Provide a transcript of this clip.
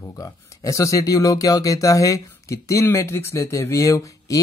होगा। Associative law क्या कहता है कि तीन मैट्रिक्स लेते हैं, we have.